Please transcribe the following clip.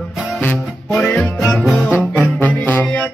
Por el trato que tenía.